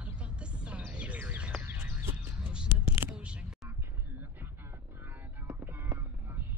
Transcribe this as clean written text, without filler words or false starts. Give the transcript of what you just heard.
About the size. Motion of the ocean.